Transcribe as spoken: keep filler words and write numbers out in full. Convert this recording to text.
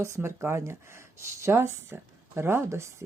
Смеркання, щастя, радості.